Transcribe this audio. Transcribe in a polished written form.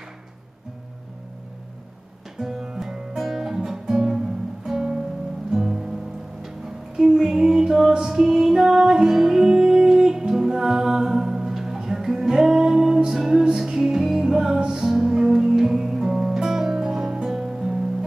君と好きな人が100年続きますように。